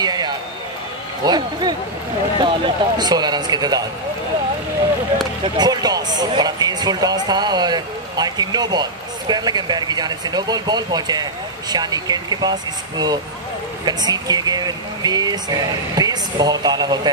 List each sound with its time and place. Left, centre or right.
0.0 s a sound: centre
1.2 s speech: centre
5.4 s speech: centre